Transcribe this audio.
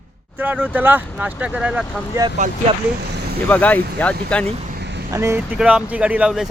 मित्रांनो, त्याला नाश्ता करायला थांबली आहे पालखी आपली. हे बघा या ठिकाणी आणि तिकडं आमची गाडी लावली.